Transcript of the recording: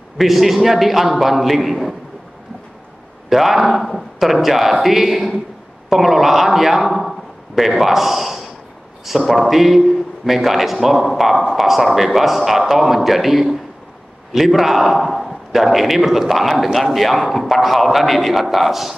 Bisnisnya di unbundling dan terjadi pengelolaan yang bebas seperti mekanisme pasar bebas atau menjadi liberal, dan ini bertentangan dengan yang 4 hal tadi di atas.